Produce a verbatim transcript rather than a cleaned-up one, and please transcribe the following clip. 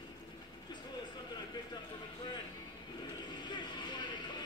Just a little something I picked up from a friend. This is why they call